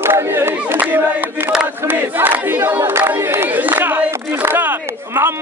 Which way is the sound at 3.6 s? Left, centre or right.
Right.